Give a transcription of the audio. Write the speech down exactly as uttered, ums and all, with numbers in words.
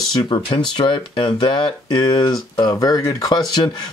Super Pinstripe? And that is a very good question.